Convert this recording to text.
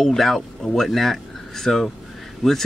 Out or whatnot. So we'll